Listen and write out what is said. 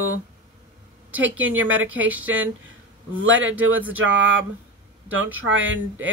Take in your medication. Let it do its job. Don't try and